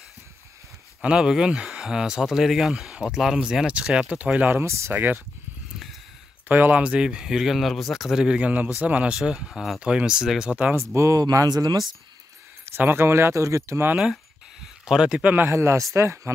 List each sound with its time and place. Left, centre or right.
1.0 s speech: centre
4.6 s speech: right
4.9 s speech: right
6.5 s speech: right
6.8 s speech: centre
8.2 s speech: centre
9.8 s speech: centre
10.5 s speech: right
10.8 s speech: right
11.1 s speech: right
12.6 s speech: right
14.9 s speech: centre
15.5 s speech: right